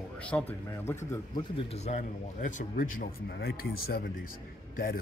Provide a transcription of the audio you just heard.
Or something, man. Look at the design on the wall. That's original from the 1970s. That is.